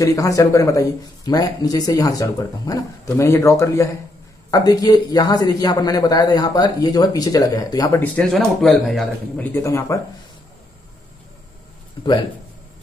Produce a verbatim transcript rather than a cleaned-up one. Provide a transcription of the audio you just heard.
चलिए कहाँ से चालू करें बताइए, मैं नीचे से यहाँ से चालू करता हूँ, है ना। तो मैंने ये ड्रॉ कर लिया है। अब देखिए यहाँ से देखिए, यहाँ पर मैंने बताया था यहाँ पर ये जो है पीछे चला गया है, तो यहाँ पर डिस्टेंस जो है ना वो ट्वेल्व है, याद रखेंगे। मैं लिख देता हूँ यहाँ पर ट्वेल्व।